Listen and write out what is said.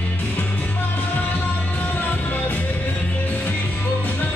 Para bailar la bamba se necesita una.